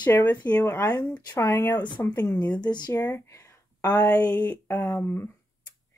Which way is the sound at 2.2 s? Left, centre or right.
Left.